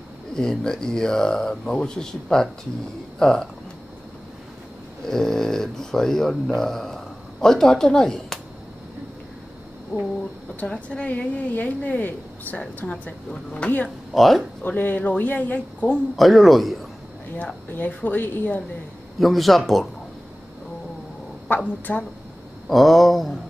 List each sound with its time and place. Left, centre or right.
0.4 s speech: centre
5.1 s speech: centre
10.5 s a woman's voice: left
13.8 s speech: centre
14.6 s a woman's voice: left
16.2 s speech: centre
17.7 s a woman's voice: left
19.1 s speech: centre
21.5 s a woman's voice: left
21.9 s speech: centre
22.7 s speech: centre